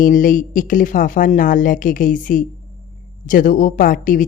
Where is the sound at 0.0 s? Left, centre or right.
Left.